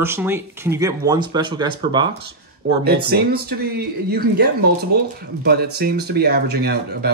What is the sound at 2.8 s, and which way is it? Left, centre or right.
Speech, right.